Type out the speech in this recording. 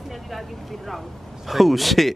You gotta get $50. Oh shit.